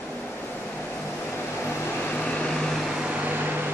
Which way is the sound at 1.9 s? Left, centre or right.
Left.